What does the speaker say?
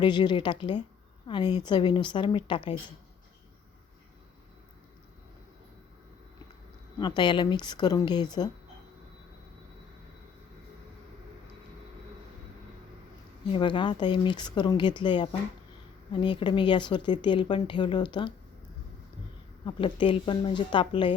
जिरे टाकले आणि चवीनुसार मीठ टाकायचं. आता याला मिक्स करून घ्यायचं. हे बघा, आता हे मिक्स करून घेतलं आहे आपण. आणि इकडे मी गॅसवरती तेल पण ठेवलं होतं. आपलं तेल पण म्हणजे तापलं आहे.